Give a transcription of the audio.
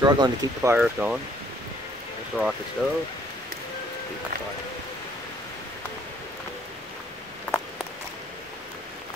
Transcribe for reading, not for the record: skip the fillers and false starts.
Struggling to keep the fires going. There's the rocket stove. Keep the fire.